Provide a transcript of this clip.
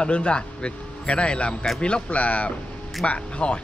Đơn giản, vì cái này là một cái vlog là bạn hỏi.